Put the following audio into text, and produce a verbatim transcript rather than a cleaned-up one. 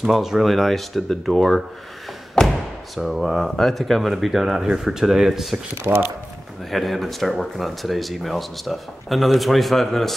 Smells really nice. Did the door. So uh, I think I'm gonna be done out here for today at six o'clock. I'm gonna head in and start working on today's emails and stuff. Another twenty-five minutes.